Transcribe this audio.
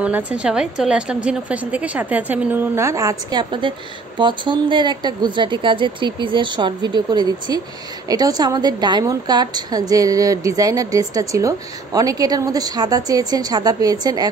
কেমন আছেন সবাই? চলে আসলাম ঝিনুক ফ্যাশন থেকে, সাথে আছে আমি নুরুন্নাহার। আজকে আপনাদের পছন্দের একটা গুজরাটি কাজে থ্রি পিসের শর্ট ভিডিও করে দিচ্ছি। এটা হচ্ছে আমাদের ডায়মন্ড কাট যে ডিজাইনার ড্রেসটা ছিল। অনেকে এটার মধ্যে সাদা চেয়েছেন, সাদা পেয়েছেন।